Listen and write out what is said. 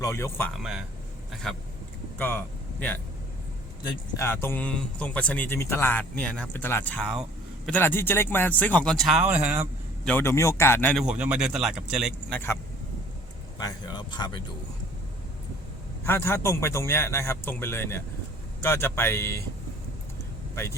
เราเลี้ยวขวามานะครับ ก็เนี่ย จะตรงไปรษณีย์จะมีตลาดเนี่ยนะครับเป็นตลาดเช้า เป็นตลาดที่เจ๊เล็กมาซื้อของตอนเช้านะครับเดี๋ยวมีโอกาสนะเดี๋ยวผมจะมาเดินตลาดกับเจ๊เล็กนะครับ ไปเดี๋ยวเราพาไปดู ถ้าตรงไปตรงเนี้ยนะครับ ตรงไปเลยเนี่ย ก็จะไป